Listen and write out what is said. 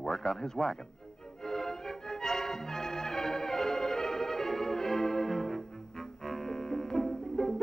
Work on his wagon.